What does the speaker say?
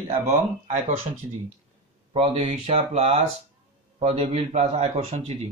এবং আয়কর সঞ্চিতি, প্রদেয় হিসাব প্লাস প্রদেয় বিল প্লাস আয়কর সঞ্চিতি।